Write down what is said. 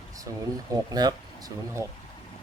06 นะครับ 06